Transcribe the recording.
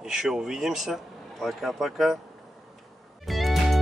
Еще увидимся. Пока-пока.